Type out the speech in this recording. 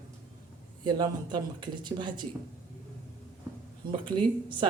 याला म्हणतात मखलीची भाजी. मखली.